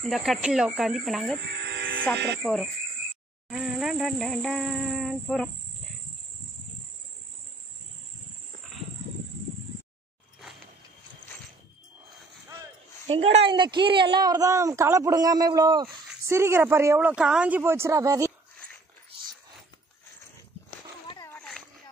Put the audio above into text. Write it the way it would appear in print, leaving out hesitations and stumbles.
இந்த கட்டிலில் உட்காந்து இப்போ நாங்கள் சாப்பிட போகிறோம். போகிறோம். எங்கடா இந்த கீரையெல்லாம் அவர் தான் களை பிடுங்காம இவ்வளோ சிரிக்கிற பாரு, எவ்வளோ காஞ்சி போச்சுடா விதை.